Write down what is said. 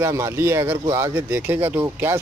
माली है, अगर कोई आके देखेगा तो क्या।